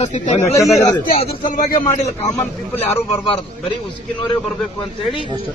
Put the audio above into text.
ಅಲ್ಲ, ಈ ರಸ್ತೆ ಅದ್ರ ಸಲುವಾಗೆ ಮಾಡಿಲ್ಲ. ಕಾಮನ್ ಪೀಪಲ್ ಯಾರು ಬರಬಾರ್ದು, ಬರೀ ಉಸ್ಕಿನವರೇ ಬರಬೇಕು ಅಂತ ಹೇಳಿ.